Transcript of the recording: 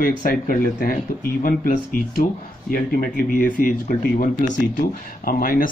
एक साइड कर लेते हैं, तो E1 plus E2, ये ultimately VAC is equal to E1 plus E2। अब माइनस।